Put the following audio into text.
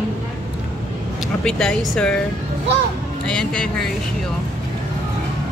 Appetizer. Ayan kay Hershey, oh.